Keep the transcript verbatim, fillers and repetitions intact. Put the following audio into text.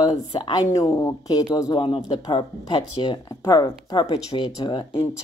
I know Kate was one of the perpetu- per- perpetrator in.